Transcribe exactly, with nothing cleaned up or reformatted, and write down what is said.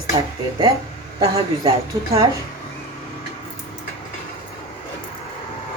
Takdirde daha güzel tutar.